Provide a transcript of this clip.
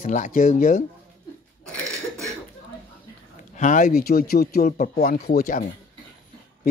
សន្លាក់ជើងយើង ហើយវាជួយជួសជុលប្រព័ន្ធខួរឆ្អឹង។